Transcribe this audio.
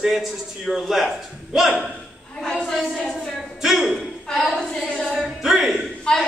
Stances to your left. 1, 2, 3.